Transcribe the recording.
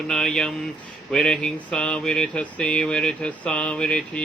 Verahimsā veradassī verajasā verajī.